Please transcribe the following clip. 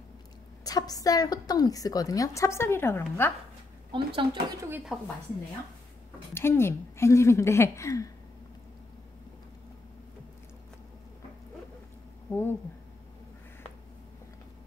찹쌀 호떡 믹스거든요. 찹쌀이라 그런가? 엄청 쫄깃쫄깃하고 맛있네요. 햇님인데. 오.